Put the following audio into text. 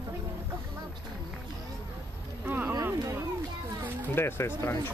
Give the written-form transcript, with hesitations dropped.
Да, я с этой стороны.